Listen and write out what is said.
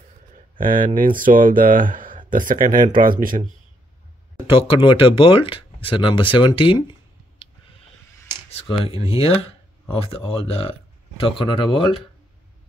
and install the second hand transmission. Torque converter bolt is a number 17. It's going in here of all the torque converter bolt.